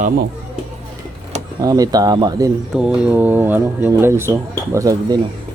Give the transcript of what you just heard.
Oh. Ah, may tama din. Ito yung ano, yung lens oh, basag din oh.